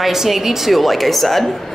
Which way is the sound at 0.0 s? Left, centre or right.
Centre.